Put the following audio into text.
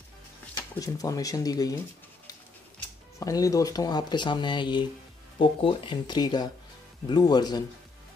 कुछ इन्फॉर्मेशन दी गई है। फाइनली दोस्तों आपके सामने है ये Poco M3 का ब्लू वर्जन।